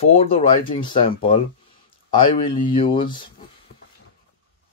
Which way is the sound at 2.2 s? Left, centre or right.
Left.